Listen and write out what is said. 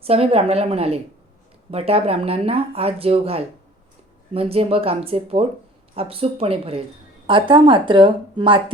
स्वामी ब्राह्मणाला म्हणाले, भटा, ब्राह्मणांना आज जेवू घाल, म्हणजे मग आमचे पोट आपसूकपणे भरेल. आता मात्र माती.